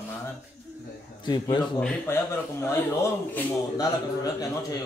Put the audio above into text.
Sí, pues. Y lo corrí para allá, pero como hay lodo, como da la casualidad que anoche.